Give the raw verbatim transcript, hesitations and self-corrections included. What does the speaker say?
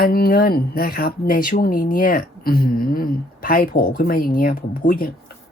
การเงินนะครับในช่วงนี้เนี่ย ไพ่โผล่ขึ้นมาอย่างเงี้ยผมพูดอย่าง